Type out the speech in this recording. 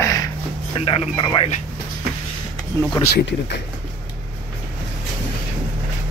ரெண்டாலும் பரவாயில்லை, முன்னுக்கு ஒரு சீட் இருக்கு.